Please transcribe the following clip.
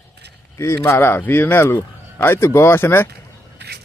Que maravilha, né, Lu? Aí tu gosta, né?